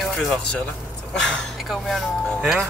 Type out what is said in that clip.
Ik vind het wel gezellig. Ik kom jou nog wel. Ja?